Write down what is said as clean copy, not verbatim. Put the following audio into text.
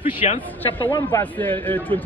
Ephesians chapter 1 verse 20.